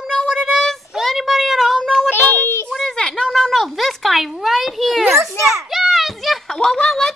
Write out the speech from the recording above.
Know what it is? Anybody at home know what that is? What is that? No, no, no. This guy right here. Rooster. Yes, yeah. Well, let